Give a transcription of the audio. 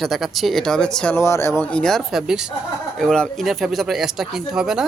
দেখাচ্ছি, এটা হবে সালোয়ার এবং ইনার ফ্যাব্রিক্স। এগুলো ইনার ফ্যাব্রিক্স আপনার এক্সট্রা কিনতে হবে না।